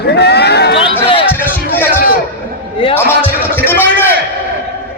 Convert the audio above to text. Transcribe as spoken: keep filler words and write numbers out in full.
আমার ছেলে শুকিয়ে আছে তো, আমার ছেলে তো খেতে পারি না।